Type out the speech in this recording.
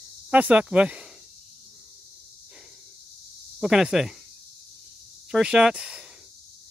I suck, but what can I say? First shot.